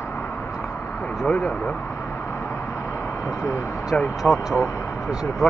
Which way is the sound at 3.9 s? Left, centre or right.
Centre.